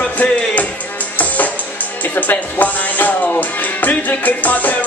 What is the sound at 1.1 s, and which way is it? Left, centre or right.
Music, left.